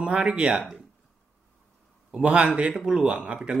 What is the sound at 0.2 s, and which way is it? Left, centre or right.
Speech, centre.